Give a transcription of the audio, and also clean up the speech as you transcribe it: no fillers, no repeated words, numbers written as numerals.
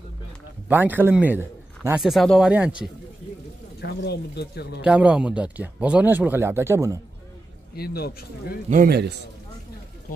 Bank qilinmaydi. Nasiya savdo variantchi? Kamroq muddatga qilaman. Kamroq muddatga. Bozor necha pul qilyapti aka buni? Endi olib chiqdik-ku. Nomeringiz?